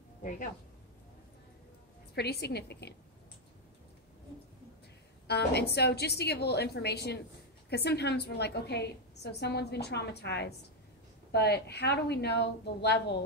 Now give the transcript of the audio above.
There you go. It's pretty significant. And so just to give a little information, because sometimes we're like, okay, so someone's been traumatized, but how do we know the level?